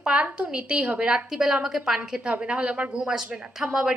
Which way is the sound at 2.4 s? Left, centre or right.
Right.